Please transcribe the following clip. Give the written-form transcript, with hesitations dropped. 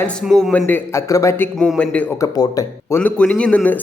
Dance movement, acrobatic movement ഒക്കെ പോട്ടെ, ഒന്ന് കുനിഞ്ഞു നിന്ന്.